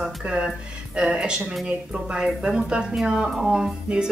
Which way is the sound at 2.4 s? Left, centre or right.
Centre.